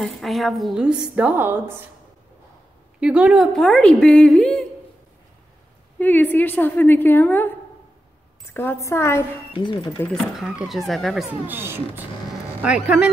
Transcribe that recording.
I have loose dogs. You're going to a party, baby. You can see yourself in the camera. Let's go outside. These are the biggest packages I've ever seen. Shoot. All right, come in.